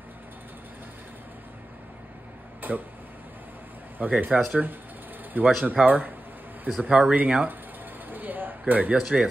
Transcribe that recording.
Go. Okay, faster. You watching the power? Is the power reading out? Yeah. Good. Yesterday it